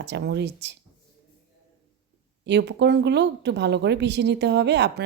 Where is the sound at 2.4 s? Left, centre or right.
Right.